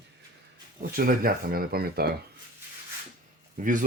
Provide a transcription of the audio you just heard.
Ну, чи на днях там, я не пам'ятаю. Візуально.